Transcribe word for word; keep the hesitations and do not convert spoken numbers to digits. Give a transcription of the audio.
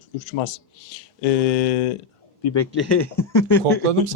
Uçmaz. Ee, bir bekle. Kokladım.